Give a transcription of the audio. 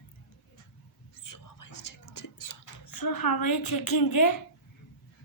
Su havayı çekince Su havayı çekince.